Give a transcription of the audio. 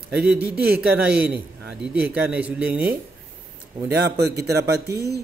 Jadi dia didihkan air ni. Didihkan air suling ni. Kemudian apa kita dapati?